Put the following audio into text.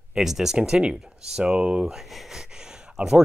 It's discontinued. So unfortunately,